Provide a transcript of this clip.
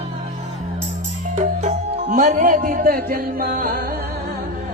ಮರ್ಯಾದಿದ್ದ ಜನ್ಮ.